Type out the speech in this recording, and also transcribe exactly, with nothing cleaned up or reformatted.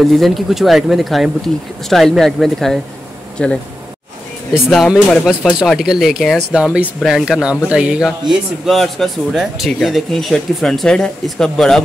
Linen की कुछ आइटमें दिखाएं, बुटीक स्टाइल में आइटमें दिखाएं। चलें, इस दाम में हमारे पास फर्स्ट आर्टिकल लेके आए हैं। सद्दाम भाई, इस ब्रांड का नाम बताइएगा। ये सिबगा आर्ट्स का सूट है। ठीक है। ये देखें, शर्ट की फ्रंट साइड है, इसका बड़ा।